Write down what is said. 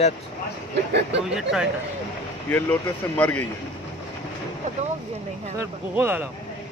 तो ये ट्राई कर। ये लोटस से मर गई है। खत्म हो गया? नहीं है। सर, बहुत आला।